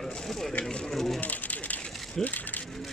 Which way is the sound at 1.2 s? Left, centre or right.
Left.